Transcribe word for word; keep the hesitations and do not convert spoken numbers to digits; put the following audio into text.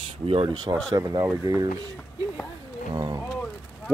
We already saw seven alligators. Um,